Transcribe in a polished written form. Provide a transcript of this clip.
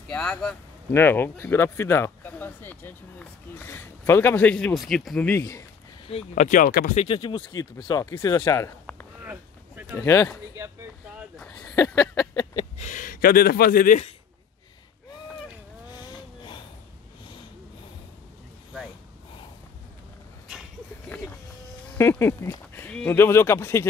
Quer água? Não, vamos segurar pro final. Capacete anti-mosquito. Faz o capacete anti-mosquito no MiG. Aqui, ó, capacete anti-mosquito, pessoal. O que vocês acharam? Essa é apertada. Cadê da fazer dele? Vai. Não deu pra fazer o capacete.